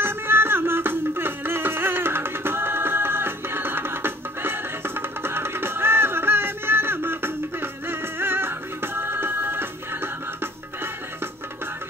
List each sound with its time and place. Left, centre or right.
0.0 s music: right